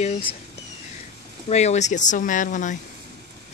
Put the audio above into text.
Ray always gets so mad when I